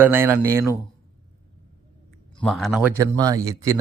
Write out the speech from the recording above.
నేను మానవ జన్మ ఎత్తిన.